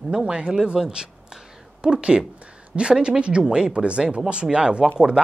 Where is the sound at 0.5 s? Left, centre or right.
Centre.